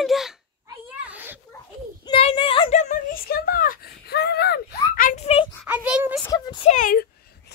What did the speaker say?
No, under mummy's cover. Hold on. And English cover too.